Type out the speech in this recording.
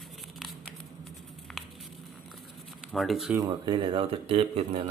மடித்து உங்கள் கையில் ஏதாவது டேப் இருந்ததுன்னா.